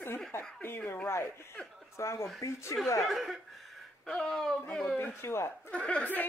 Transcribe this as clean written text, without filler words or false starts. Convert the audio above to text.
Not even right. So I'm going to beat you up. Oh, man. I'm going to beat you up. You see?